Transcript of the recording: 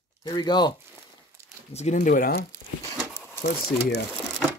Here we go. Let's get into it, huh? Let's see here.